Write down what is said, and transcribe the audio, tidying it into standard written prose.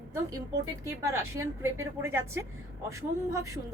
একদম imported crepe বা Russian ক্রেপের উপরে যাচ্ছে, অসম্ভব সুন্দর।